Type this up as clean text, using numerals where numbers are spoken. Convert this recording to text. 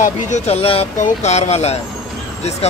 अभी जो चल रहा है आपका वो कार वाला है, जिसका।